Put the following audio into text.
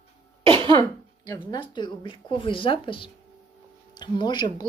В нас той обліковий запис може бути.